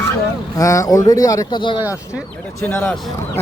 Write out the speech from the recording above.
হ্যাঁ, অলরেডি আরেকটা জায়গায় আসছি। এটা চীনারাস।